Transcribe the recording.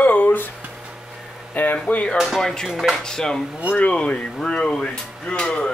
Those, and we are going to make some really, really good.